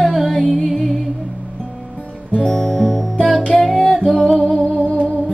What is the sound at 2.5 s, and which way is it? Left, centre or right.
Music, centre.